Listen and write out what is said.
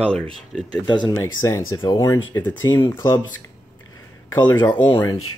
Colors. It doesn't make sense. If the team club's colors are orange,